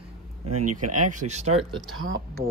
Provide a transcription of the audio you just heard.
And then you can actually start the top